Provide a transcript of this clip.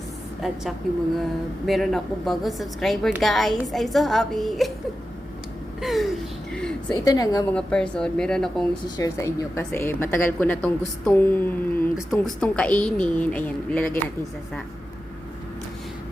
At saka yung mga, meron ako bago subscriber, guys. I'm so happy. So ito na nga, mga person, meron akong i-share sa inyo kasi matagal ko na tong gustong gustong gustong kainin. Ayan, ilalagay natin sa.